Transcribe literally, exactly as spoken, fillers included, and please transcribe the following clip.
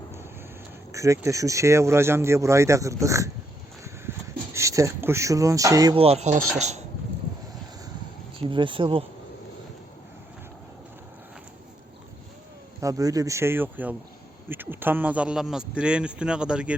Kürekle şu şeye vuracağım diye burayı da kırdık. İşte kuşçuluğun şeyi bu arkadaşlar. Cilvesi bu. Ya böyle bir şey yok ya. Hiç utanmaz arlanmaz. Direğin üstüne kadar gel.